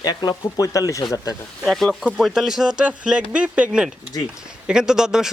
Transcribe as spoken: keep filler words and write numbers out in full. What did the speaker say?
এক লক্ষ পঁয়তাল্লিশ হাজার টাকা। এক লক্ষ পঁয়তাল্লিশ হাজার টাকা, ফ্লেকভি প্রেগনেন্ট। জি। এখানে তো দরদামের।